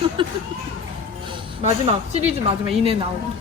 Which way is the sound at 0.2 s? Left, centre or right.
Centre.